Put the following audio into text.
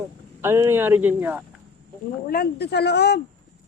Ano nangyari dyan nga? Umuulan doon sa loob.